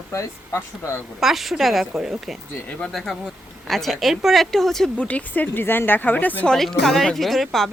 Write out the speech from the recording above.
Price 500 টাকা করে। 500 টাকা করে, ওকে। জি, এবার দেখাবো। আচ্ছা, এরপর একটা হচ্ছে বুটিক্সের ডিজাইন দেখাবো। এটা সলিড কালারের ভিতরে পাবে।